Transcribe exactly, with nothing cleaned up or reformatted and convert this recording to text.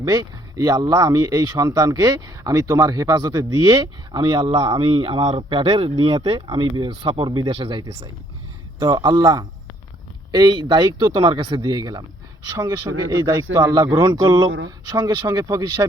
এই আল্লাহ, আমি এই সন্তানকে আমি তোমার হেফাজতে দিয়ে আমি আল্লাহ আমি আমার প্যাটের নিয়েতে আমি সফর বিদেশে যাইতে চাই। তো আল্লাহ, এই দায়িত্ব তোমার কাছে দিয়ে গেলাম। সঙ্গে সঙ্গে এই দায়িত্ব আল্লাহ গ্রহণ করলো। সঙ্গে সঙ্গে ফকির সাহেব।